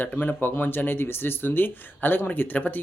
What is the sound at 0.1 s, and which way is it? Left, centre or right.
Speech, left.